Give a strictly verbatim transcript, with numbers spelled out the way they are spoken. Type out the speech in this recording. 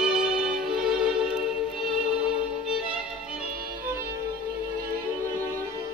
(no speech)